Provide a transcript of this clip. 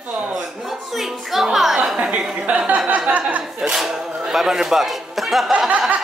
Holy God! That's $500.